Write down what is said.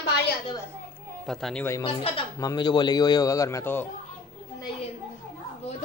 बाहर ले आते बस। पता नहीं भाई, मम्मी जो बोलेगी वही होगा घर में तो। नहीं। वो।